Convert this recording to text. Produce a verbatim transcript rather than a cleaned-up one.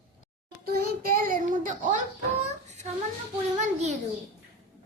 একটুখানি তেল এর মধ্যে অল্প সামান্য পরিমাণ দিয়ে দেবো।